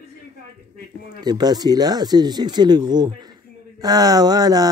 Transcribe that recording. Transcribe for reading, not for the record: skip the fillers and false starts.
C'est pas celui-là, je sais que c'est le gros. Ah, voilà.